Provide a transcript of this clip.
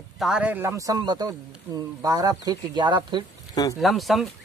तार है लमसम बताओ 12 feet 11 feet lump sum.